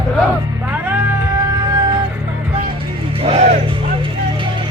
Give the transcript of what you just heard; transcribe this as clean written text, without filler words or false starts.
Bharat.